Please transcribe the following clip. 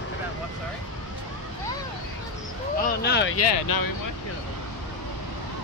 About what, sorry? Oh no, yeah, no, we working on it.